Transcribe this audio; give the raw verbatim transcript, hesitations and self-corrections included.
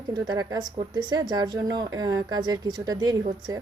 কিন্তু তারা কাজ করতেছে, যার জন্য কাজের কিছুটা দেরি হচ্ছে।